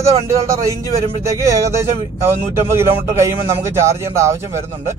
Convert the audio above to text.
വണ്ടികളുടെ റേഞ്ച് വരുമ്പോഴത്തേക്ക് ഏകദേശം 150 കിലോമീറ്റർ കഴിയുമ്പോൾ നമുക്ക് ചാർജ് ചെയ്യേണ്ട ആവശ്യം വരുന്നുണ്ട്.